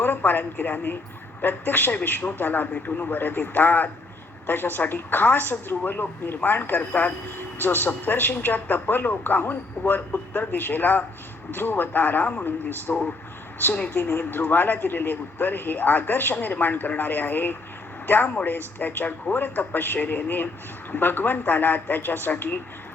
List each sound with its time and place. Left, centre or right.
0.0 s a woman's voice: left
13.9 s speech: left